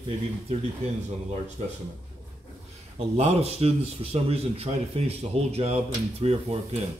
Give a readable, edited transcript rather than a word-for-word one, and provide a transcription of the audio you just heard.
Maybe even 30 pins on a large specimen. A lot of students, for some reason, try to finish the whole job in 3 or 4 pins.